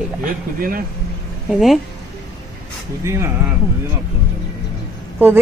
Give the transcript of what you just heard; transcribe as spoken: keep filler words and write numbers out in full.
ఏ పుదీనా? ఇది పుదీనా పుదీనా. పుదీనా.